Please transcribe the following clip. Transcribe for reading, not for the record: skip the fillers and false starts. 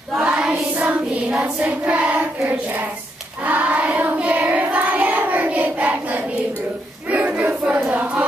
Buy me some peanuts and Cracker Jacks. I don't care if I ever get back. Let me root, root, root for the